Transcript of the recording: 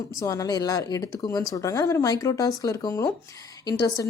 So அதனால் எல்லாம் எடுத்துக்கோங்கன்னு சொல்கிறாங்க. அது மாதிரி மைக்ரோ டாஸ்கில் இருக்கவங்களும் இன்ட்ரெஸ்டட்.